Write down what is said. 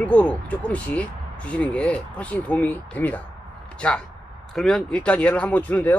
골고루 조금씩 주시는 게 훨씬 도움이 됩니다. 자, 그러면 일단 얘를 한번 주는데요.